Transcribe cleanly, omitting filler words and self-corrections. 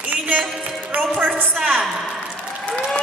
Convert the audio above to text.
Edith Robertson.